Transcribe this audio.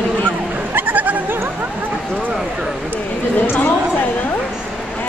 Again. Into the tunnel.